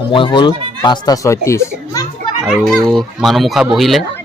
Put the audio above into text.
সময় হ'ল 5:36 আৰু মানুহমখা বহিলে।